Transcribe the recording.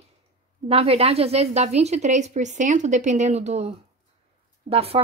Na verdade, às vezes dá 23%, dependendo da forma.